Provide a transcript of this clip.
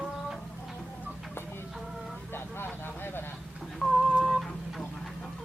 นี่ที่จ่าท่ามาทำให้ป่ะนะ